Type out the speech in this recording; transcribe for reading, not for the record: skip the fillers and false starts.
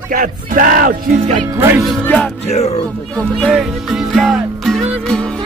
Got style, she's got grace, she's got beautiful face, she's got.